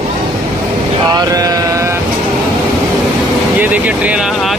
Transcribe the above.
और ये देखिए ट्रेन आ